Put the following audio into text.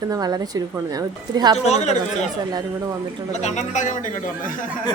വളരെ ചുരുക്കമാണ്. ഞാൻ ഒത്തിരി ഹാപ്പിയാണ് കേട്ടോ കസിൻസ് എല്ലാവരും കൂടെ വന്നിട്ടുള്ളത്. കണ്ണുണ്ടാക്കാൻ വേണ്ടി ഇങ്ങോട്ട് വന്നത്.